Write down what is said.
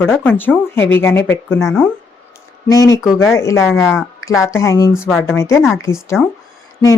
కూడా కొంచెం హెవీగానే పెట్టుకున్నాను. నేను ఎక్కువగా ఇలాగా క్లాత్ హ్యాంగింగ్స్ వాడడం అయితే నాకు ఇష్టం. నేను.